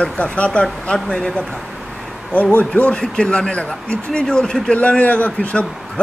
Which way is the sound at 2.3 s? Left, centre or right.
Left.